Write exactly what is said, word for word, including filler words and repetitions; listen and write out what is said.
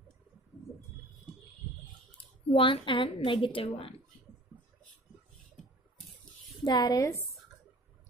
one and negative one. That is